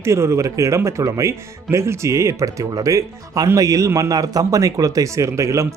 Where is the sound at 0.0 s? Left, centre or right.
Right.